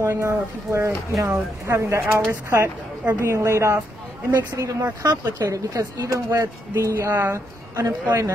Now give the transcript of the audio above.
Going on where people are, having their hours cut or being laid off, it makes it even more complicated because even with the unemployment.